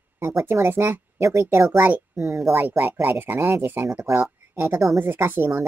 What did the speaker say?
こっちもですね、よく言って6割、5割くらいですかね、実際のところ。とても難しい問題。